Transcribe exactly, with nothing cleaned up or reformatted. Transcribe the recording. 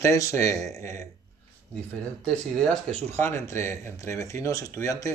Eh, eh, diferentes ideas que surjan entre, entre vecinos, estudiantes.